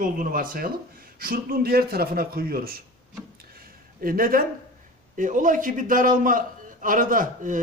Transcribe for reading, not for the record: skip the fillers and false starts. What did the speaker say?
Olduğunu varsayalım. Şurupluğun diğer tarafına koyuyoruz. Neden? Ola ki bir daralma arada.